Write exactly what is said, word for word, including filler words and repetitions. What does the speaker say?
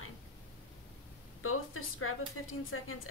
Both the scrub of fifteen seconds.